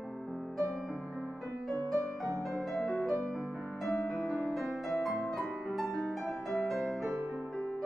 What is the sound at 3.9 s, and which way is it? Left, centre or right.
Music, left.